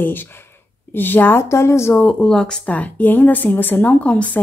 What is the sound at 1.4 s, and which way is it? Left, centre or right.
Speech, left.